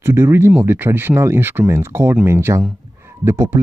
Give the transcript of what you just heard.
To the rhythm of the traditional instrument called Menjang, the population.